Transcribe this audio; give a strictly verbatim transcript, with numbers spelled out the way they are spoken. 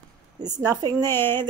There's nothing there.